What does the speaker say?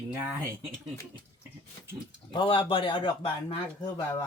ง่าย เพราะว่าบ่ได้เอาดอกบานมาก็คือแบบว่า